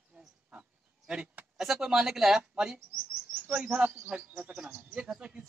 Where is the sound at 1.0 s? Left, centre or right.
Centre.